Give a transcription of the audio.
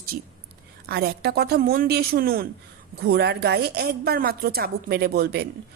আর একটা কথা মন দিয়ে শুনুন, ঘোড়ার গায়ে একবার মাত্র চাবুক মেরে বলবেন।